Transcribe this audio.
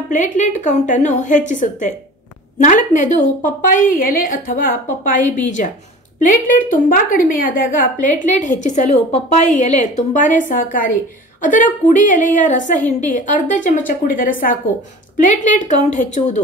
Platelet count ಅನ್ನು ಹೆಚ್ಚಿಸುತ್ತೆ. ನಾಲ್ಕನೇದು ಪಪ್ಪಾಯಿ ಎಲೆ ಅಥವಾ ಪಪ್ಪಾಯಿ ಬೀಜ. ಪ್ಲೇಟ್ಲೆಟ್ ತುಂಬಾ ಕಡಿಮೆಯಾದಾಗ ಪ್ಲೇಟ್ಲೆಟ್ ಹೆಚ್ಚಿಸಲು ಪಪ್ಪಾಯಿ ಎಲೆ ತುಂಬಾನೇ ಸಹಕಾರಿ. ಅದರ ಕುಡಿ ಎಲೆಯ ರಸ ಹಿಂಡಿ ಅರ್ಧ ಚಮಚ ಕುಡಿದರೆ ಸಾಕು, ಪ್ಲೇಟ್ಲೆಟ್ ಕೌಂಟ್ ಹೆಚ್ಚುವುದು.